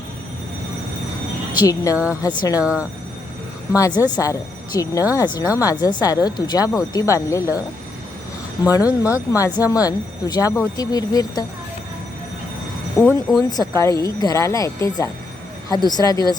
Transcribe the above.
चिडणं हसणं माझं सारं, चिडणं हसणं माझं सारं तुझ्याभोवती बांधलेलं, म्हणून मग माझं मन तुझ्याभोवती भिरभिरतं. ऊन ऊन सकाळी घराला येते जाग. हा दुसरा दिवस.